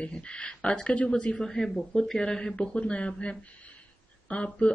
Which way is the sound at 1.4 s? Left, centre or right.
Centre.